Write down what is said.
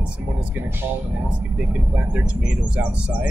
Someone is going to call and ask if they can plant their tomatoes outside.